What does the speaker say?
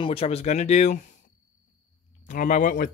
Which I was going to do. I went with